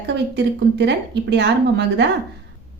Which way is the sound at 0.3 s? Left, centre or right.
Right.